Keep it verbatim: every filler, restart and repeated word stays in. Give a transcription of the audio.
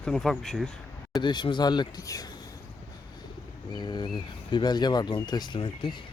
Zaten ufak bir şehir. De işimizi hallettik. Ee, bir belge vardı, onu teslim ettik.